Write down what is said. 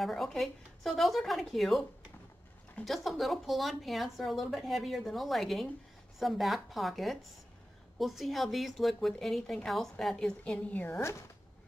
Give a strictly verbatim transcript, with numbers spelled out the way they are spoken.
Okay, so those are kinda cute. Just some little pull-on pants. They're a little bit heavier than a legging. Some back pockets. We'll see how these look with anything else that is in here.